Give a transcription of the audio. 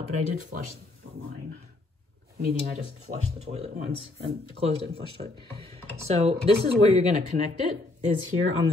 But I did flush the line, meaning I just flushed the toilet once and closed it and flushed it. So this is where you're gonna connect it, is here on the